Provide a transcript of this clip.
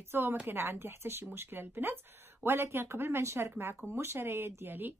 ما كاين عندي حتى شي مشكلة البنات. ولكن قبل ما نشارك معكم المشتريات ديالي.